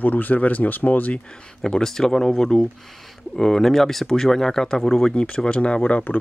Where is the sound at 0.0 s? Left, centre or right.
Left.